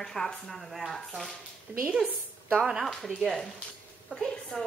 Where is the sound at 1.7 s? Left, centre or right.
Right.